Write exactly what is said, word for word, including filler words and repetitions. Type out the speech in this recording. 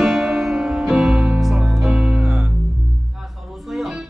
Solo. Ah, solo suyo.